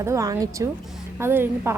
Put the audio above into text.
അത് വാങ്ങിച്ചു. അത് കഴിഞ്ഞ്.